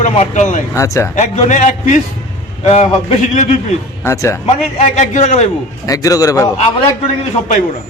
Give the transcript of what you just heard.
কোনো মারটাল নাই। আচ্ছা। একজনে এক পিস, বেশি দিলে দুই পিস। আচ্ছা। মানে এক জোড়া করে পাইবো। এক জোড়া করে পাবো। আবার একজনে কিন্তু সব পাইবো না।